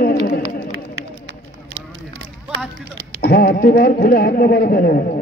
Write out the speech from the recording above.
हाँ, हत्ती बार खुले हाथ में बार पहलवान।